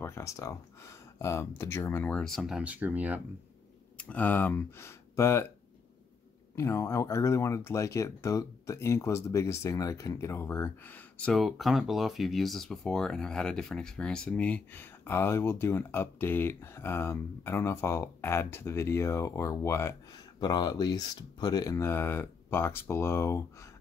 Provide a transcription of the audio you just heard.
Faber-Castell. The German words sometimes screw me up. But, you know, I really wanted to like it. Though the ink was the biggest thing that I couldn't get over. So comment below if you've used this before and have had a different experience than me. I will do an update. I don't know if I'll add to the video or what, but I'll at least put it in the box below.